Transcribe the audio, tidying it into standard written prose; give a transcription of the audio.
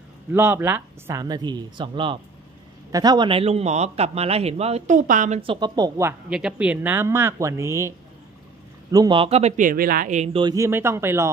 รอบละ 3 นาที 2 รอบ แต่ถ้าวันไหนลุงหมอกลับมาแล้วเห็นว่าตู้ปลามันสกปรกว่ะอยากจะเปลี่ยนน้ำมากกว่านี้ ลุงหมอก็ไปเปลี่ยนเวลาเองโดยที่ไม่ต้องไปรอ